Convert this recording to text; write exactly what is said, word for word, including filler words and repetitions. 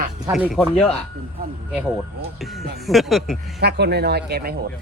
ถ้ามีคนเยอะอะแกโหด ถ้าคนน้อยๆแกไม่โหด